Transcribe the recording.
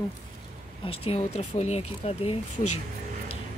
Acho que tem outra folhinha aqui, cadê? Fugiu.